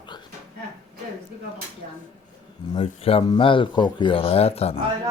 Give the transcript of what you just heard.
Heh, cevizli kabak yani. Mükemmel kokuyor Hayat Hanım. Ayrı.